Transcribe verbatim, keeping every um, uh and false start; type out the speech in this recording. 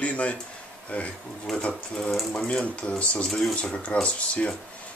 Глиной. В этот момент создаются как раз все.